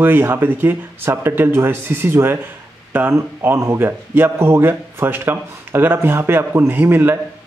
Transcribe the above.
यहाँ पे देखिए सबटाइटल जो है सीसी जो है टर्न ऑन हो गया। ये आपको हो गया फर्स्ट काम। अगर आप यहाँ पे आपको नहीं मिल रहा है।